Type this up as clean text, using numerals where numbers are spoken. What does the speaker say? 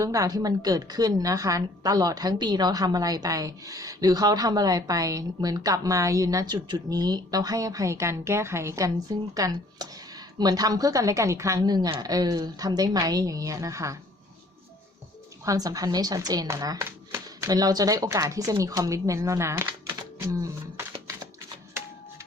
รื่องราวที่มันเกิดขึ้นนะคะ ตลอดทั้งปีเราทำอะไรไป หรือเขาทำอะไรไป เหมือนกลับมายืนณจุดจุดนี้ เราให้อภัยกันแก้ไขกันซึ่งกัน เหมือนทำเพื่อกันและกันอีกครั้งหนึ่งอ่ะ เออทำได้ไหมอย่างเงี้ยนะคะ ความสัมพันธ์ไม่ชัดเจนอะนะ เหมือนเราจะได้โอกาสที่จะมีcommitment แล้วนะ